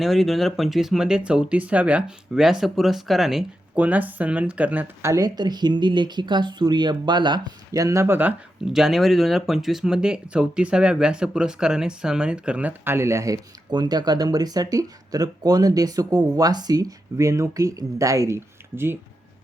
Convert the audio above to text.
जानेवारी 2025मध्ये 34व्या व्यास पुरस्काराने कोणास सन्मानित करण्यात आले? तर हिंदी लेखिका सूर्यबाला यांना बघा जानेवारी 2025मध्ये 34व्या व्यास पुरस्काराने सन्मानित करण्यात आलेले आहे. कोणत्या कादंबरीसाठी? तर कौन देश को वासी वेणू की डायरी जी.